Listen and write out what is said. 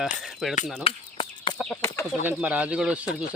పెడుతున్నాను. So present మా రాజు కూడా వస్తాడు చూసారు.